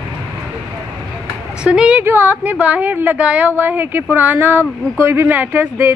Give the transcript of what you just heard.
सुनिए, ये जो आपने बाहर लगाया हुआ है कि पुराना कोई भी मैट्रेस दे।